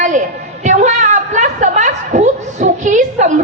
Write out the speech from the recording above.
आले तेव्हा आपला समाज खूप सुखी, समृद्ध.